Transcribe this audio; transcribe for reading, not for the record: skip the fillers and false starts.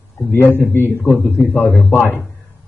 The S&P has gone to 3,005.